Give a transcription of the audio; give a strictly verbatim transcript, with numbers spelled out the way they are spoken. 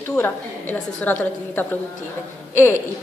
E l'assessorato alle attività produttive e i